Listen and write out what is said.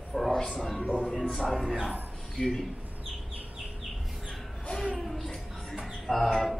For our son, both inside and out, beauty.